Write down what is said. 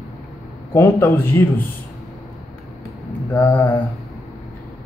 Conta os giros da.